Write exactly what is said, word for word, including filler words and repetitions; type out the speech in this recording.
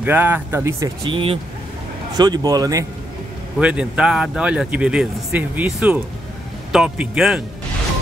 Lugar, tá ali certinho. Show de bola, né? Correia dentada, olha que beleza. Serviço Top Gun.